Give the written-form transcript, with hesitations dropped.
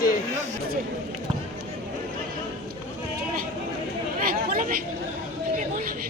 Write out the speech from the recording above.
গোল হবে, গোল হবে।